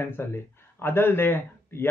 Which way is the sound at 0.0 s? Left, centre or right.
Left.